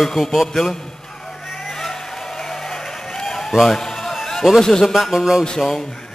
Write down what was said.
Called Bob Dylan? Right. Well, this is a Matt Monro song.